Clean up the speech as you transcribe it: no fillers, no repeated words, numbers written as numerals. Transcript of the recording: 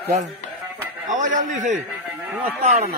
चल। आवा जल्दी से, ताड़ना।